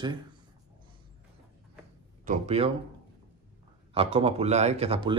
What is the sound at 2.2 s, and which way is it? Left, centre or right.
Speech, right.